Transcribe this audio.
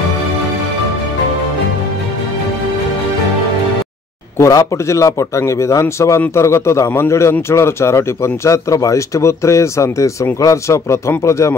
କୋରାପୁଟ ଜିଲ୍ଲା ପଟାଙ୍ଗୀ ବିଧାନସଭା ଅନ୍ତର୍ଗତ ଦାମନଯୋଡ଼ି ଅଞ୍ଚଳର 4ଟି ପଞ୍ଚାୟତର 22ଟି ବୁଥରେ ଶାନ୍ତି ଶୃଙ୍ଖଳାର ସହ ପ୍ରଥମ ପର୍ଯ୍ୟାୟ।